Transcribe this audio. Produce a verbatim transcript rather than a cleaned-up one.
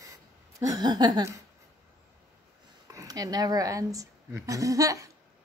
It never ends. Mm-hmm.